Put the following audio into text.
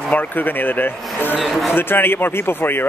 Mark Coogan the other day. Yeah. So they're trying to get more people for you,